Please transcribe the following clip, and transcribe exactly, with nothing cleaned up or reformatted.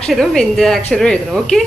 അക്ഷരവും വ്യഞ്ജനാക്ഷരവും എഴുതണം. ഓക്കെ.